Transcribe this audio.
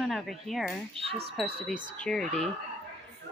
Over here, she's supposed to be security.